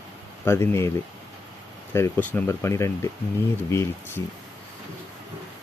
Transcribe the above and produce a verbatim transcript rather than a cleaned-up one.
பதினேழு. சரி, question number பன்னிரெண்டு, நீர்வீழ்ச்சி.